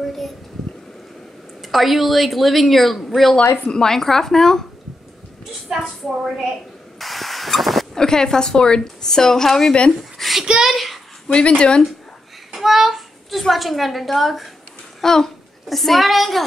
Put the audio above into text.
Are you like living your real life Minecraft now? Just fast forward it. Okay, fast forward. So how have you been? Good. What have you been doing? Well, just watching Underdog. Oh, I see. This morning.